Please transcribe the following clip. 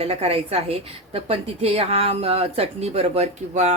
करायचा आहे. तर पण तिथे हा चटणीबरोबर किंवा.